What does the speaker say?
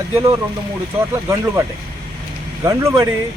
మధ్యలో 2-3 చోట్ల గండ్లు పడ్డాయి. గండ్లు పడి